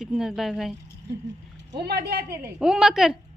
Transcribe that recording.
तिथनं bye bye. Uma द्या त्याले. उमा कर.